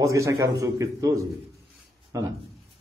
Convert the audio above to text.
Ozgacha korrupsiya bo'lib ketdi o'zi. Mana.